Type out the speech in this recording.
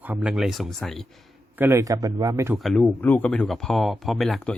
ความลังเลสงสัย ก็เลยกลายเป็นว่าไม่ถูกกับลูก ลูกก็ไม่ถูกกับพ่อพ่อไม่รักตัว